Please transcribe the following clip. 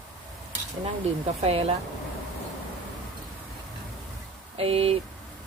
ไปนั่งดื่มกาแฟแล้ว ไอ